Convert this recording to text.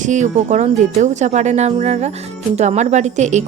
উপকরণ দিতেও পারেন আপনারা, কিন্তু আমার বাড়িতে এই